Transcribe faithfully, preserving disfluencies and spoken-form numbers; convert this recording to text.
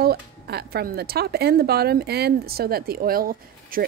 Uh, from the top and the bottom, and so that the oil drips.